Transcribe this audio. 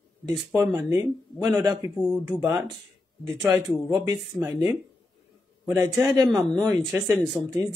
They spoil my name. When other people do bad, they try to rub it my name. When I tell them I'm not interested in some things.